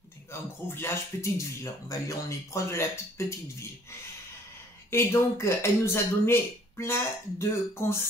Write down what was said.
Un gros village, petite ville, on va dire, on est proche de la petite ville. Et donc, elle nous a donné plein de conseils.